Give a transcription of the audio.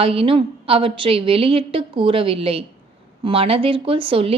ஆயினும் அவற்றை வெளியிட்டுக் கூறவில்லை. மனதிற்குள் சொல்லிக்.